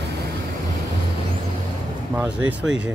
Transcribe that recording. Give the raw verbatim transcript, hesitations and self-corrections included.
Mas é isso aí, gente.